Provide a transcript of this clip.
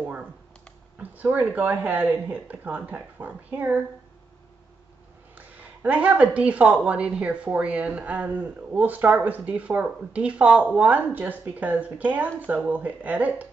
Form. So we're going to go ahead and hit the contact form here. And I have a default one in here for you, and we'll start with the default one just because we can. So we'll hit edit.